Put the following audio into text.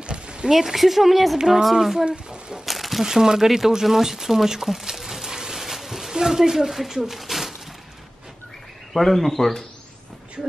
Нет, Ксюша у меня забрала телефон. В общем, Маргарита уже носит сумочку. Я вот эти вот хочу. ¿Cuál es mejor?